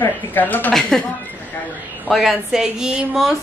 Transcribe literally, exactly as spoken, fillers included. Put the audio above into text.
Practicarlo contigo. Oigan, seguimos.